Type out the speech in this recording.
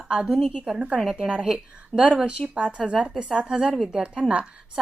आधुनिकीकरण करण्यात येणार आहे. दरवर्षी 5,000 ते 7,000 विद्यार्थ्यांना.